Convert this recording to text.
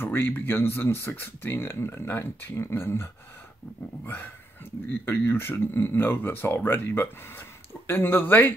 Begins in 16 and 19, and you should know this already, but in the late